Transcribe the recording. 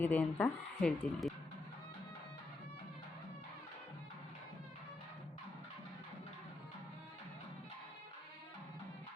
ಅಂತ ಹೇಳ್ತೀನಿ.